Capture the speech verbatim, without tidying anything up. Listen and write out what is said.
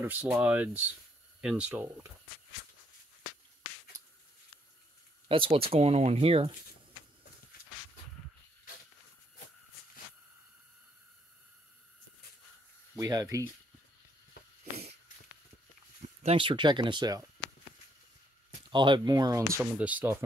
Of slides installed. That's what's going on here. We have heat. Thanks for checking us out. I'll have more on some of this stuff.